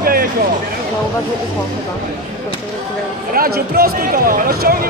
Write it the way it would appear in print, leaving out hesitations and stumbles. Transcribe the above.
Zauważył ucho chyba. Radziu, prostuj to, rozciągnij.